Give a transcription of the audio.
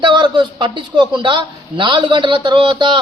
ఇంతవరకు పట్టించుకోకుండా 4 గంటల తర్వాత.